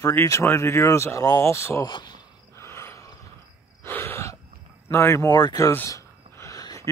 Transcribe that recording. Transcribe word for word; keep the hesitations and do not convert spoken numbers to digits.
For each of my videos at all, so not anymore, because